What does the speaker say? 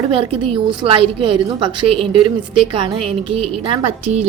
പേർക്ക് ഇത് യൂസ്ഫുൾ ആയിരിക്കുമായിരുന്നു. പക്ഷേ എന്റെ ഒരു മിസ്റ്റേക്കാണ്, എനിക്ക് ഇടാൻ പറ്റിയില്ല.